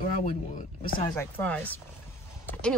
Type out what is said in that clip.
Or I would want, besides like fries.